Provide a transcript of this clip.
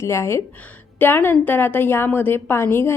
आहेत. त्यानंतर आता यामध्ये पाणी.